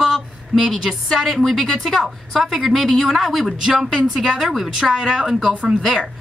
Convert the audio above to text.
Maybe just set it and we'd be good to go. So I figured maybe you and I, we would jump in together, we would try it out and go from there.